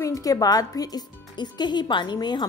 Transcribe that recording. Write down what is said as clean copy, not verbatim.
Minute के बाद फिर इसके ही पानी में हम।